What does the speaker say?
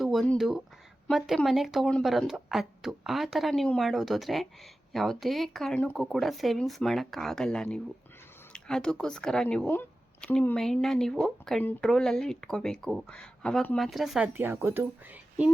ಒಂದು, ಮತ್ತು ಮನೆಗೆ ತೊಗೊಂಡು ಬರೋದು 10. ಆ ಥರ ನೀವು ಮಾಡೋದಾದರೆ ಯಾವುದೇ ಕಾರಣಕ್ಕೂ ಕೂಡ ಸೇವಿಂಗ್ಸ್ ಮಾಡೋಕ್ಕಾಗಲ್ಲ ನೀವು. ಅದಕ್ಕೋಸ್ಕರ ನೀವು ನಿಮ್ಮ ಮೈಂಡನ್ನ ನೀವು ಕಂಟ್ರೋಲಲ್ಲಿ ಇಟ್ಕೋಬೇಕು. ಆವಾಗ ಮಾತ್ರ ಸಾಧ್ಯ ಆಗೋದು. ಇನ್ನು.